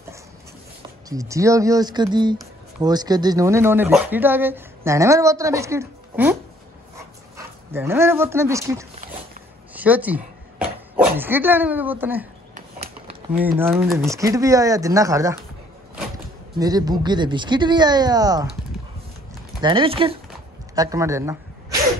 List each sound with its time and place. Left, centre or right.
1.0 s speech: centre
7.0 s pant: centre
9.8 s a sound: centre
12.5 s a sound: centre
13.6 s speech: centre
16.5 s speech: centre
19.6 s speech: centre